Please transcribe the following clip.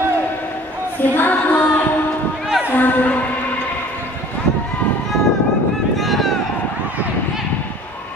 背番号3。